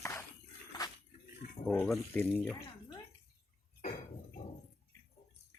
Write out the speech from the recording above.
โอวัลตินอยู่